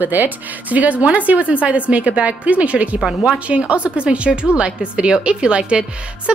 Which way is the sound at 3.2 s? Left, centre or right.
Right.